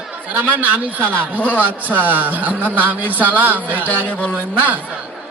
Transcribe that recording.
Sir, আমার নামই সালাম। ও আচ্ছা, আপনার নামই সালাম, এটা আগে বলবেন না?